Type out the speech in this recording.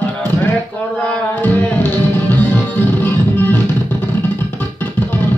Para recordar ayer.